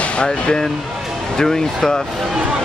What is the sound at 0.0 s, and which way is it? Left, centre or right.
Speech, left.